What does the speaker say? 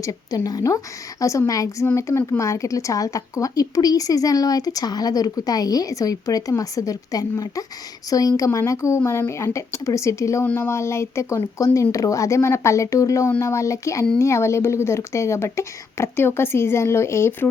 చెప్తున్నాను. So maximum అయితే మనకి మార్కెట్లో చాలా తక్కువ. ఇప్పుడు ఈ సీజన్లో అయితే చాలా దొరుకుతాయి. సో ఇప్పుడైతే మస్తు దొరుకుతాయి అన్నమాట. సో ఇంకా మనం అంటే ఇప్పుడు సిటీలో ఉన్న వాళ్ళైతే కొనుక్కొని తింటారు. అదే మన పల్లెటూరులో ఉన్న వాళ్ళకి అన్నీ అవైలబుల్గా దొరుకుతాయి కాబట్టి ప్రతి ఒక్క సీజన్లో ఏ ఫ్రూట్.